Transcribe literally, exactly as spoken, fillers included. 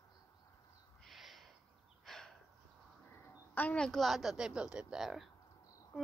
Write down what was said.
I'm not glad that they built it there.